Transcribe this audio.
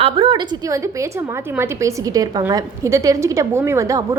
அபூர்வாவோட சித்தி வந்து பேச்சை மாற்றி மாற்றி பேசிக்கிட்டே இருப்பாங்க. இதை தெரிஞ்சுக்கிட்ட பூமி வந்து அபூர்வ